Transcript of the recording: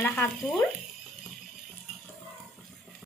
மிளகாத்தூள்.